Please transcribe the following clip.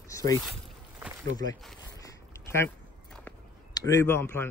Sweet, lovely. So, rhubarb plant.